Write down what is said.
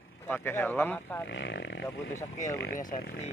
Pakai helm. Gak butuh skill, butuhnya safety.